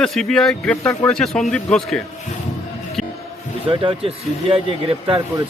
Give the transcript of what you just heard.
CBI গ্রেপ্তার করেছে সন্দীপ ঘোষকে। বিষয়টা হচ্ছে সিবিআই যে গ্রেপ্তার করেছে।